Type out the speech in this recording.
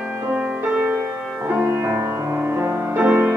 (no speech)